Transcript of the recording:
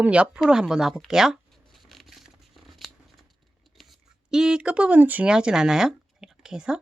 옆으로 한번 와볼게요. 이 끝부분은 중요하진 않아요. 이렇게 해서.